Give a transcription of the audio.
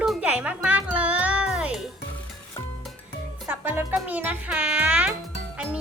ลูกใหญ่มากๆเลย สับปะรดก็มีนะคะ อันนี้